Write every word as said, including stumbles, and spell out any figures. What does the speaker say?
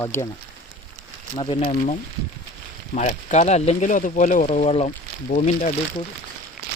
ഭാഗ്യമാണ്. എന്നാൽ പിന്നെ ഒന്നും മഴക്കാലം അല്ലെങ്കിലും അതുപോലെ ഉറവുവെള്ളം ഭൂമിന്റെ അടിയിൽ കൂടി.